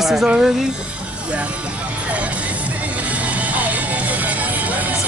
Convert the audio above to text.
This is already? Yeah.